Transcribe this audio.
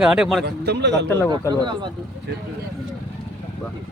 అంటే మన రక్తంలో కలవద్దు.